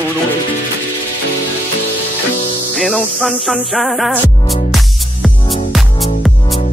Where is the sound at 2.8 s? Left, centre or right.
Centre.